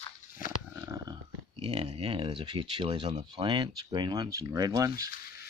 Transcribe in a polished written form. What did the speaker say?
Yeah, there's a few chilies on the plants, green ones and red ones.